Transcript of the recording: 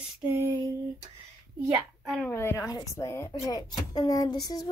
Thing. Yeah, I don't really know how to explain it. Okay, and then this is